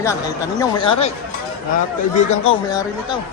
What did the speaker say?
Yan, kita ninyo, may-ari. At kaibigan ko, may-ari nito.